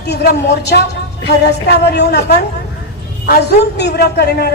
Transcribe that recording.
तीव्र मोर्चा हा रस्त्यावर येऊन आपण अजून तीव्र करणार.